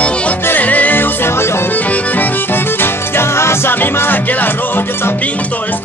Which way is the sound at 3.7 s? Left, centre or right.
Left.